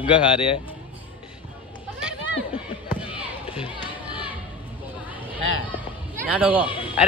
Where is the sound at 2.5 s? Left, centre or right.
Centre.